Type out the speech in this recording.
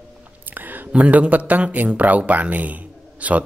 Mendung peteng ing praupane.